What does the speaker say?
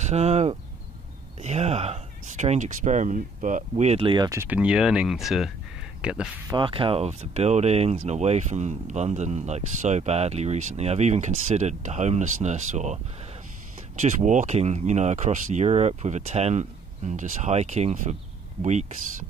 So, yeah, strange experiment, but weirdly I've just been yearning to get the fuck out of the buildings and away from London like so badly recently. I've even considered homelessness or just walking, you know, across Europe with a tent and just hiking for weeks.